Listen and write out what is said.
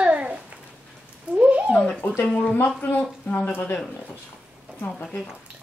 なんだかお手頃マックのなんだかだよね、確か。なんだけが。